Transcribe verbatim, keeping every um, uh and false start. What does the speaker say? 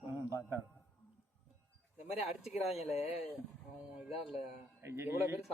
ம், பார்த்தா. இந்த மாதிரி அடிச்சுக்கிறாங்களே, அவங்க இதா இல்லையா? எவ்வளோ பேர்?